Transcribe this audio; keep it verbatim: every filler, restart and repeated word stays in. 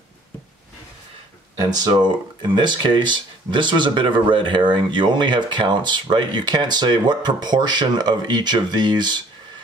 And so in this case, this was a bit of a red herring. You only have counts, right? You can't say what proportion of each of these.